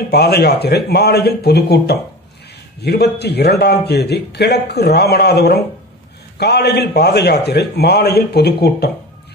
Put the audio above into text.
பாத யாத்திரை, மாலையில் பொதுக்கூட்டம். 22ஆம் தேதி கிழக்கு ராமநாதபுரம் காலையில் பாத யாத்திரை, மாலையில் பொதுக்கூட்டம்.